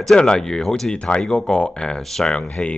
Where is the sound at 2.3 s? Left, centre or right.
Left.